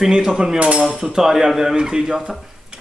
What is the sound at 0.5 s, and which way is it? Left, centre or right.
Speech, right.